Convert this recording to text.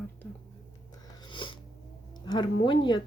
Гармонія.